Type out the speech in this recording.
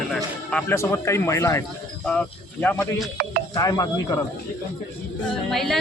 आपल्यासोबत काही महिला आहेत. यामध्ये काय मागणी कराल? महिला.